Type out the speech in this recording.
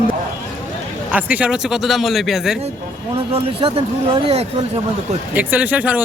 আজকে সর্বোচ্চ কত দাম বললো এই পেঁয়াজের? 39 শুরু হয়ে 41 পর্যন্ত করছে। 41 সর্বোচ্চ।